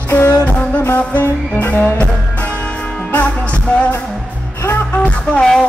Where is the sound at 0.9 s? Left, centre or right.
Left.